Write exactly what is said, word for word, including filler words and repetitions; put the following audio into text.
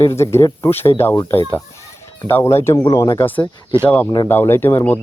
যে grade two, সেই ডাউলটা এটা। ডাউল আইটেমগুলো অনেক আছে, এটাও আপনার ডাউল আইটেমের মধ্যে।